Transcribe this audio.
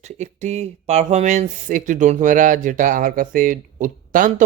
একটি পারফরমেন্স, একটি drone camera যেটা আমার কাছে অত্যন্ত।